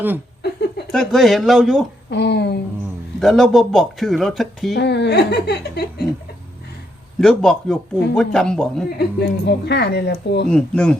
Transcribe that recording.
แต่เคยเห็นเราอยู่ อืม แต่เราบ่บอกชื่อเราสักที เออ หรือบอกอยู่ปู่บ่จำบอก 165นี่แหละปู่ 1